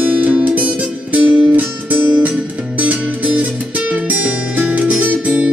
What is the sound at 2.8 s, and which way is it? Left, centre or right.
Music, right.